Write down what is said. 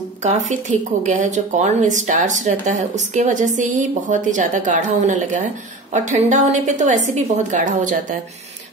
काफी थिक हो गया है। जो कॉर्न में स्टार्च रहता है उसके वजह से ही बहुत ही ज्यादा गाढ़ा होने लगा है और ठंडा होने पे तो वैसे भी बहुत गाढ़ा हो जाता है।